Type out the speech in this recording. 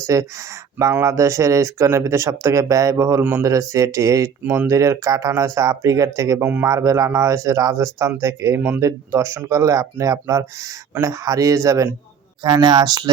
বাংলাদেশের ইসকনের ভিতরে সবথেকে ব্যয়বহুল মন্দির হচ্ছে এটি। এই মন্দিরের কাঠ আনা হয়েছে আফ্রিকার থেকে এবং মার্বেল আনা হয়েছে রাজস্থান থেকে। এই মন্দির দর্শন করলে আপনি আপনার মানে হারিয়ে যাবেন। এখানে আসলে।